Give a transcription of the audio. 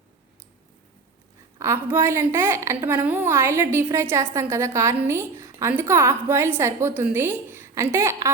Half boil అంటే మనము ఆయిల్లో డీప్ ఫ్రై చేస్తాం కదా కార్న్ని, అందుకు హాఫ్ బాయిల్ సరిపోతుంది. అంటే.